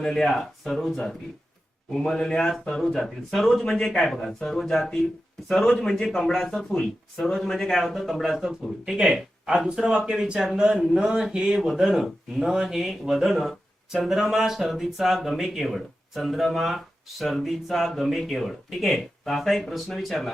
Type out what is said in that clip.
उमलल्या सरोजातील, उमलल्या सरोजातील. सरोज म्हणजे काय बघा, सरोजातील, सरोज म्हणजे कमळाचं फुल. सरोज म्हणजे काय होतं? कमळाचं फुल. ठीक आहे. आज दुसरं वाक्य विचारलं, न हे वदन, न हे वदन चंद्रमा शर्दीचा गमे केवळ, चंद्रमा शर्दीचा गमे केवळ. ठीक आहे. तर असा एक प्रश्न विचारला.